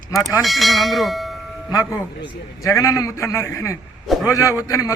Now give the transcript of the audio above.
మా కాన్స్టిట్యూషన్ అందరూ మాకు జగనన్న ముద్దు అన్నారు, కానీ రోజా వద్దని.